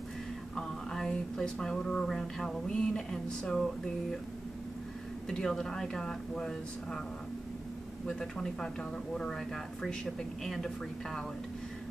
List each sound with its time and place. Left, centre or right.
0.6 s speech: centre
5.3 s speech: centre
8.2 s speech: centre